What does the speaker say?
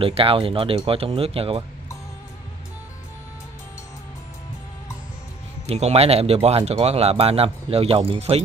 Đời cao thì nó đều có chống nước nha các bác. Những con máy này em đều bảo hành cho các bác là 3 năm, leo dầu miễn phí.